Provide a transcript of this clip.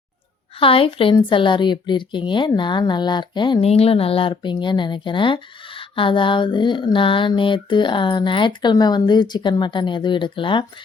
Hi friends, எல்லோரும் எப்படி இருக்கீங்க? நான் நல்லா இருக்கேன். நீங்களும் நல்லா இருப்பீங்கன்னு நினைக்கிறேன். அதாவது நான் நேற்று ஞாயிற்றுக்கிழமை வந்து சிக்கன் மட்டன் எதுவும் எடுக்கலை.